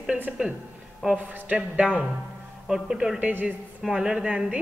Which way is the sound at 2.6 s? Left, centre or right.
Centre.